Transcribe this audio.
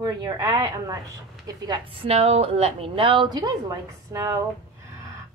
Where you're at, I'm not sure if you got snow, let me know. Do you guys like snow?